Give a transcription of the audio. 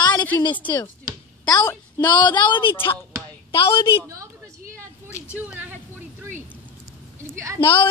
Tied if you miss two. No, that would be That would be. No, because he had 42 and I had 43. And if you add No.